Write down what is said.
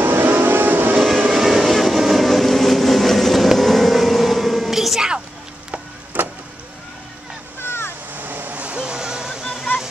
Peace out.